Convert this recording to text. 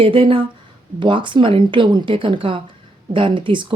ఏదైనా బాక్స్ మన ఇంట్లో ఉంటే కనుక దాన్ని తీసుకో.